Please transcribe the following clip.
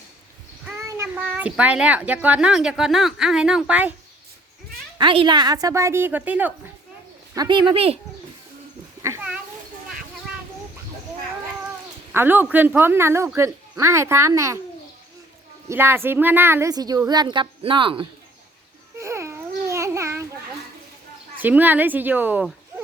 สิไปแล้ว อย่ากอดน้อง อย่ากอดน้อง เอาให้น้องไป เอาอีหล่า เอาสบายดีก่อนติลูก มาพี้ มาพี้ เอาลูบขึ้นผมนะ ลูบขึ้น มาให้ถามแน่ อีหล่าสิเมือนาหรือสิอยู่เฮือนกับน้อง เมือนา สิเมือหรือสิอยู่